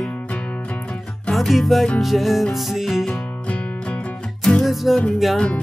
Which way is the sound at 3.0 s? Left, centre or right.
Centre.